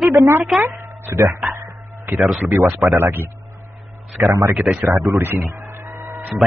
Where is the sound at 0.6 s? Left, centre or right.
Right.